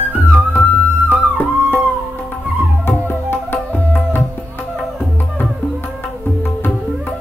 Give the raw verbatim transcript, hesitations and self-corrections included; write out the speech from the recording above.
(no speech)